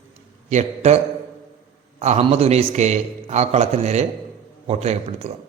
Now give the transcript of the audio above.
8 Ahmed Unais K ആ കളത്തിന് നേരെ vote രേഖപ്പെടുത്തുക.